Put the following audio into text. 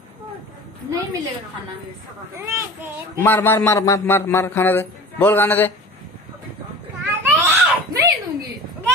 नहीं मिलेगा खाना। मार मार मार मार मार मार, खाना दे, बोल खाना दे। नहीं दूंगी।